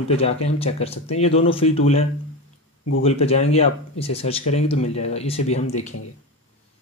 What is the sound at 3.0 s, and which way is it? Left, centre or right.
Speech, centre.